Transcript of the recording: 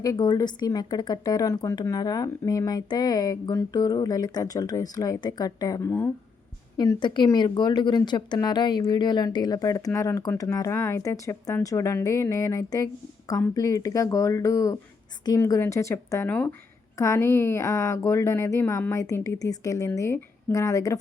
Gold scheme ఎక్కడ కట్టారు అనుకుంటున్నారా? మేమైతే గుంటూరు లలిత జ్యువెలరీస్లో అయితే కట్టాము. ఇంతకీ మీరు గోల్డ్ గురించి చెప్తున్నారా, ఈ వీడియోలో అంటే ఇలా పెడుతున్నారు అనుకుంటున్నారా? అయితే చెప్తాను చూడండి. నేనైతే కంప్లీట్గా గోల్డ్ స్కీమ్ గురించే చెప్తాను. కానీ ఆ గోల్డ్ అనేది మా అమ్మ అయితే ఇంటికి తీసుకెళ్ళింది. ఇంకా నా దగ్గర.